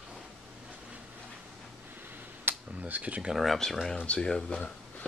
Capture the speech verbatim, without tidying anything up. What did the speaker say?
And this kitchen kind of wraps around, so you have the